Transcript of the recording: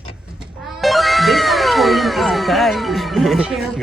This auditorium is equipped with wheelchair.